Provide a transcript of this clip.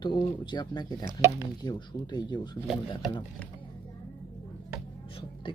তো যে আপনাকে দেখালাম এই যে ওষুধ, এই যে ওষুধগুলো দেখালাম, সব থেকে।